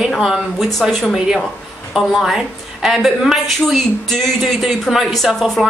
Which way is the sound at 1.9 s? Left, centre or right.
Centre.